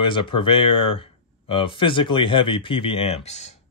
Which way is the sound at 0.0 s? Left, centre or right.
Centre.